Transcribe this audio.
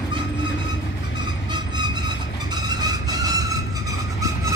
(no speech)